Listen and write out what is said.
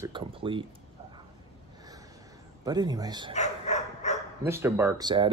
Complete. But anyways, Mr. Barks at